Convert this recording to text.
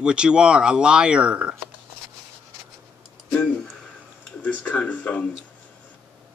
Which you are, a liar. In this kind of.